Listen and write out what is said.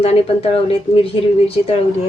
शेंगदाणे पण तळवलेत, हिरवी मिरची तळवली आहे.